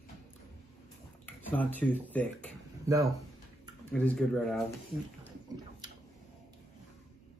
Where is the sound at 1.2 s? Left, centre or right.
Centre.